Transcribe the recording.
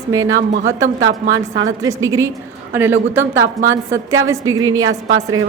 મેના મહત્તમ તાપમાન 37 ડિગ્રી અને લઘુત્તમ તાપમાન 27 ડિગ્રીની આસપાસ રહેવા.